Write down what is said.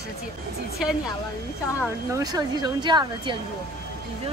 几千年了，你想想能设计成这样的建筑，已经。